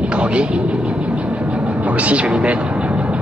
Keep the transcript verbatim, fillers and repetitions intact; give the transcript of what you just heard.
Drogué? Moi aussi, je vais m'y mettre.